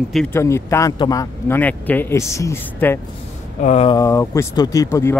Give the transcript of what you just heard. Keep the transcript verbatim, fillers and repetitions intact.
Sentirti ogni tanto, ma non è che esiste uh, questo tipo di